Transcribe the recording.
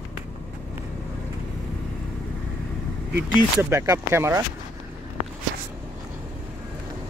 It is a backup camera.